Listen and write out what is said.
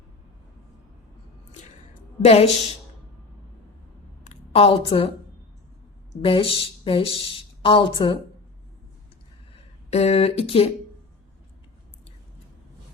5, 6, 5, 5, 6, 2.